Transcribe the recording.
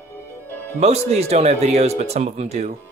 Most of these don't have videos, but some of them do.